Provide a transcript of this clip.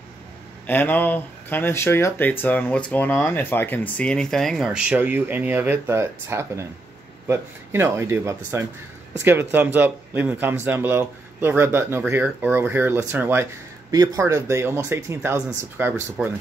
And I'll kind of show you updates on what's going on, if I can see anything or show you any of it that's happening. But you know what we do about this time. Let's give it a thumbs up, leave in the comments down below. Little red button over here or over here, let's turn it white. Be a part of the almost 18,000 subscribers supporting the